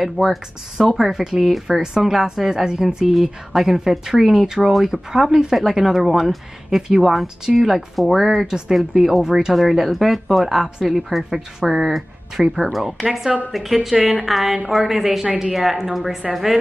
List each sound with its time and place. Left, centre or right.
0.0 s speech: centre
3.1 s speech: centre
8.5 s speech: centre
8.7 s speech: centre
9.5 s speech: centre